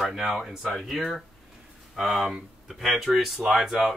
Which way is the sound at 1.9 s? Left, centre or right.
Centre.